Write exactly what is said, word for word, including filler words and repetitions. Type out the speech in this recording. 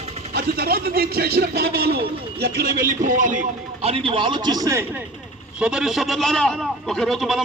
అటు తర్వాత నేను చేసిన పాపాలు ఎక్కడ వెళ్ళిపోవాలి అని నీవు ఆలోచిస్తే, సోదరి సోదరులారా, ఒకరోజు మనం.